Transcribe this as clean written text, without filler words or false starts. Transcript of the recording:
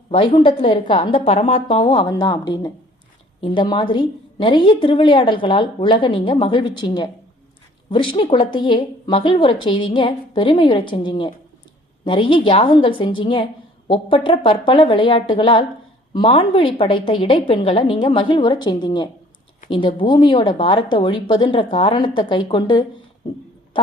வைகுண்டத்துல இருக்க அந்த பரமாத்மாவும் அவன்தான் அப்படின்னு. இந்த மாதிரி நிறைய திருவிளையாடல்களால் உலக நீங்க மகிழ்விச்சீங்க. விருஷ்ணி குலத்தையே மகிழ்வுறச் செய்தீங்க, பெருமையுறச் செஞ்சீங்க. நிறைய யாகங்கள் செஞ்சீங்க. ஒப்பற்ற பற்பல விளையாட்டுகளால் மான்விழி படைத்த இடைப்பெண்களை நீங்க மகிழ்வுறச் செஞ்சீங்க. இந்த பூமியோட பாரத்தை ஒழிப்பதுன்ற காரணத்தை கை கொண்டு.